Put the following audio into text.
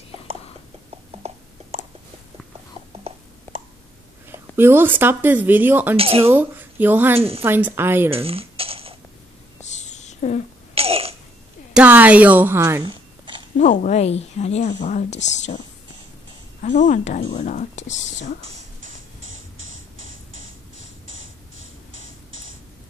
We will stop this video until Johan finds iron. Sure. Die, Johan. No way. I didn't have all this stuff. I don't want to die without this stuff.